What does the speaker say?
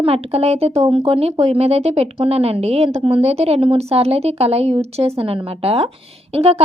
మట్టికలు అయితే తోముకొని పొయ్యి మీద అయితే పెట్టుకున్నానండి. ఇంతకు ముందు అయితే 2-3 సార్లు అయితే ఈ కళాయి యూజ్ చేశాను అనమాట. ఇంకా.